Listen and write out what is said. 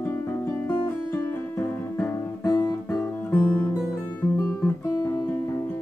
(no speech)